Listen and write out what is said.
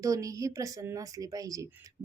दोन्हीही प्रसन्न असले पाहिजे.